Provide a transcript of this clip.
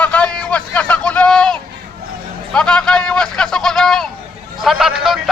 Makakaiwas ka sa kulong! Makakaiwas ka sa kulong! Sa 3